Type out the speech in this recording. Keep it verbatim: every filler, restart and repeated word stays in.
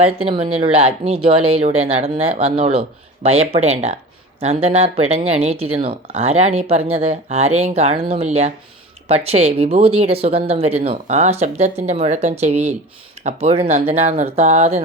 അമ്പലത്തിന് മുന്നിലുള്ള അഗ്നിജ്വാലയിലൂടെ നടന്ന് വന്നോളൂ, ഭയപ്പെടേണ്ട. നന്തനാർ പിടഞ്ഞെണീറ്റിരുന്നു. ആരാണീ പറഞ്ഞത്? ആരെയും കാണുന്നുമില്ല. പക്ഷേ വിഭൂതിയുടെ സുഗന്ധം വരുന്നു. ആ ശബ്ദത്തിന്റെ മുഴക്കം ചെവിയിൽ. അപ്പോഴും നന്തനാർ നിർത്താതെ.